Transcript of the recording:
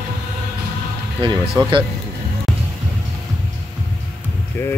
Anyways, okay. Okay.